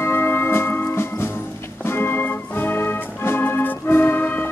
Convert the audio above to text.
(no speech)